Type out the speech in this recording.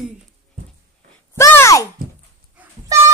Bye!